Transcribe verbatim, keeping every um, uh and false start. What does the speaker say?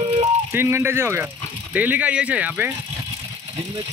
तीन घंटे से हो गया। डेली का ये है यहाँ पे? दिन में।